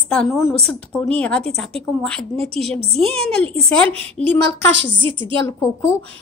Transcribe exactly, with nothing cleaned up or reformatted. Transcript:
دانون، وصدقوني غادي تعطيكم واحد النتيجة مزيانه للاسهال اللي ما لقاش الزيت ديال الكوكو.